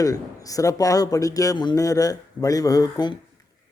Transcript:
சிறப்பாக படிக்க முன்னேற வழிவகுக்கும்.